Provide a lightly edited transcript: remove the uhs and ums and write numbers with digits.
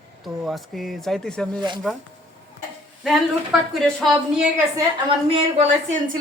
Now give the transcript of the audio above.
তো আজকে যাইতেছি আমরা। দেখেন লুটপাট করে সব নিয়ে গেছে। আমার মেয়ের গলায় চেন ছিল।